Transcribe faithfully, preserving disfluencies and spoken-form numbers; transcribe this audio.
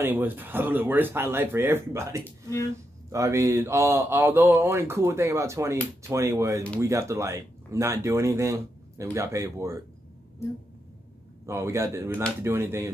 Was probably the worst highlight for everybody. Yeah. I mean, uh, although the only cool thing about twenty twenty was we got to like not do anything and we got paid for it. Yeah. Oh, we got to, we not to do anything.